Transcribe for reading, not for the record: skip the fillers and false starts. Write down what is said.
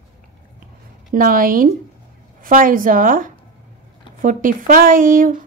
9 5 are 45.